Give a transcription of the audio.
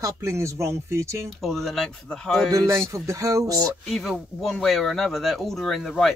Coupling is wrong fitting, or the length of the hose, or the length of the hose, or either one way or another, they're ordering the right